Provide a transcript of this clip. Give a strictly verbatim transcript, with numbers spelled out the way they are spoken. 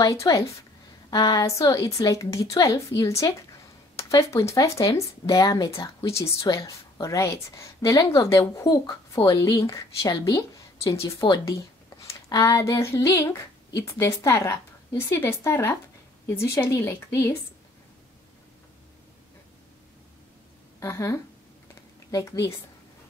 Y twelve, uh, so it's like D twelve, you'll check five point five times diameter, which is twelve. All right, the length of the hook for link shall be twenty-four D. Uh, the link, it's the stirrup. You see the stirrup is usually like this. Uh-huh. Like this.